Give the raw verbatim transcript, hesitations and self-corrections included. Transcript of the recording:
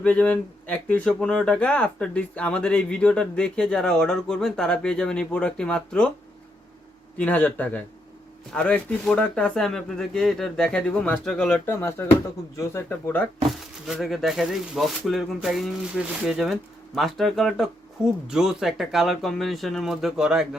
পেয়ে যাবেন একত্রিশশো পনেরো টাকা। আফটার ডিস আমাদের এই ভিডিওটা দেখে যারা অর্ডার করবেন, তারা পেয়ে যাবেন এই প্রোডাক্টটি মাত্র তিন হাজার টাকায়। আরও একটি প্রোডাক্ট আছে, আমি আপনাদেরকে এটা দেখা দিব। মাস্টার কালারটা, মাস্টার কালারটা খুব জোস একটা প্রোডাক্ট, আপনাদেরকে দেখা দিই। বক্স খুলে এরকম প্যাকেজিং পেয়ে যাবেন। মাস্টার কালারটা খুব জোস একটা কালার কম্বিনেশনের মধ্যে করা একদম।